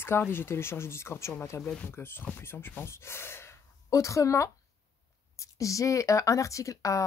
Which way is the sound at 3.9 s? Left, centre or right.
Left.